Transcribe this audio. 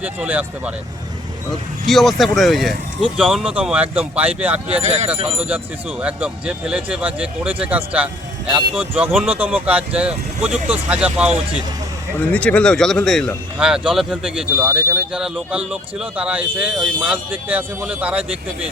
চলে আসতে পারে। মানে কি অবস্থায় পড়ে রয়েছে? খুব জঘন্যতম, একদম পাইপে আটকে আছে একটা সদ্যজাত শিশু। একদম যে ফেলেছে বা যে করেছে কাজটা, এত জঘন্যতম কাজ যে উপযুক্ত সাজা পাওয়া উচিত। মানে নিচে ফেলতে, জলে ফেলতে গেছিল? হ্যাঁ, জলে ফেলতে গিয়েছিল। আর এখানে যারা লোকাল লোক ছিল তারা এসে ওই মাছ দেখতে আসে বলে তারাই দেখতে পেয়েছে।